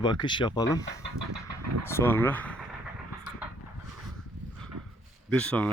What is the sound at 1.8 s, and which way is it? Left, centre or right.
Speech, centre.